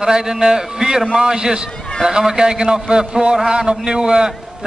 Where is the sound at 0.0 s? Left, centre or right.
Centre.